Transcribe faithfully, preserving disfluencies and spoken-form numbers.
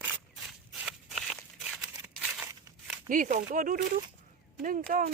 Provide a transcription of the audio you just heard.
นี่สองตัวดูดูดู หนึ่งสอง